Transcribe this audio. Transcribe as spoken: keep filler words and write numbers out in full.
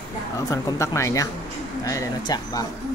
Ở phần công tắc này nhá. Đấy, để nó chạm vào.